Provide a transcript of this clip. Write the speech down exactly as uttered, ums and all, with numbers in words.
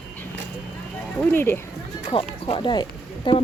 อุ้ยนี่ดิเคาะเคาะได้ แต่ว่า